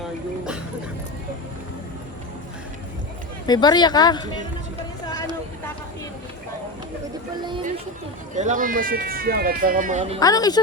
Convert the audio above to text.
May barya ka? Pwede pala yun shoot eh. Kailangan ma-shoot siya kahit para maano. Anong isu?